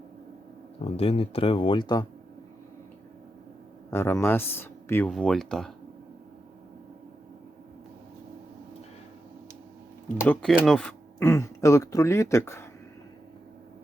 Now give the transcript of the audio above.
1,3 вольта. RMS пів вольта. Докинув електролітик.